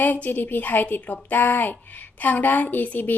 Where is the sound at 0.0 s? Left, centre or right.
Left.